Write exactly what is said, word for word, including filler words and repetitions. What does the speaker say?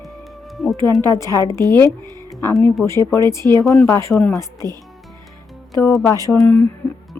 উঠানটা ঝাড় দিয়ে আমি বসে পড়েছি এখন বাসন মাজতে। তো বাসন।